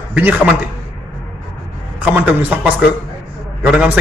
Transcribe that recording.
Bi ñuy xamante, xamante wuñu sax parce que yow da nga am.